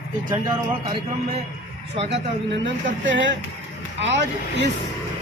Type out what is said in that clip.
इस झंडारोहण कार्यक्रम में स्वागत और अभिनंदन करते हैं। आज इस